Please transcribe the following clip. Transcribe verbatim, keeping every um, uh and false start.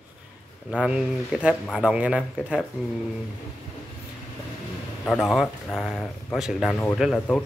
Nên cái thép mạ đồng nha anh em, cái thép đỏ đỏ là có sự đàn hồi rất là tốt.